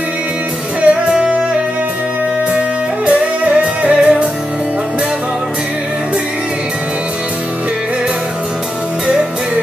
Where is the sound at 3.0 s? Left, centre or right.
Right.